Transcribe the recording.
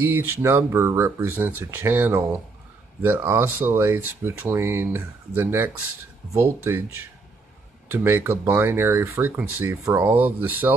Each number represents a channel that oscillates between the next voltage to make a binary frequency for all of the cell.